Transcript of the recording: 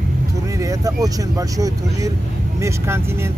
Турнире. Это очень большой турнир межконтинентальный.